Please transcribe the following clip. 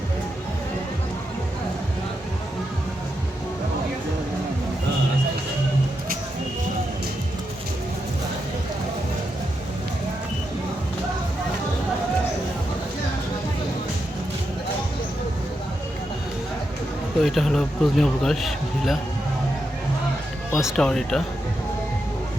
তো এটা হলো প্রজনী অবকাশ villa, watch tower এটা।